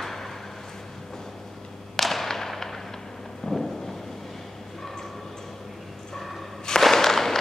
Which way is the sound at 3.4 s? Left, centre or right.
Centre.